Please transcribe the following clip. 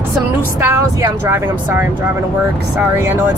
Some new styles. Yeah, I'm driving. I'm sorry. I'm driving to work. Sorry. I know it